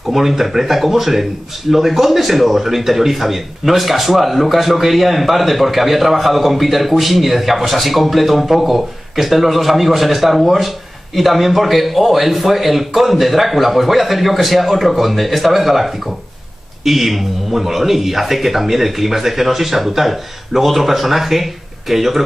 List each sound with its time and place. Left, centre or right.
0.1 s a man's voice: centre